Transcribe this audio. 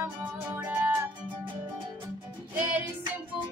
Eres.